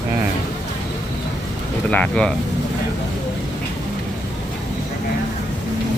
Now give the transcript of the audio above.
ดูตลาดก็